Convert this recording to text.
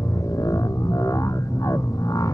(no speech)